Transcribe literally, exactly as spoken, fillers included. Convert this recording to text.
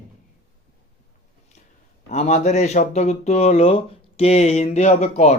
আমাদের এই শব্দগুলো হলো কে, হিন্দি হবে কর।